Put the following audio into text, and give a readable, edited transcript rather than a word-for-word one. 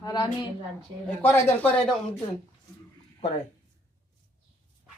আর আমি করাই দেন, করাই দেন, করাই।